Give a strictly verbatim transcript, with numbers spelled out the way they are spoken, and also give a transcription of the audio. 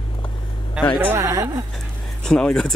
Number one. So now we go to